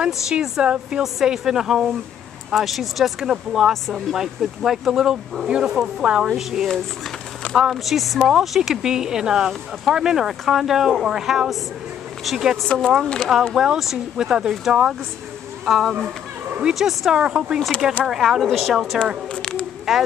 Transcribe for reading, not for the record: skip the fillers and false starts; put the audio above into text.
Once she's feels safe in a home, she's just going to blossom like the little beautiful flower she is. She's small. She could be in an apartment or a condo or a house. She gets along well with other dogs. We just are hoping to get her out of the shelter as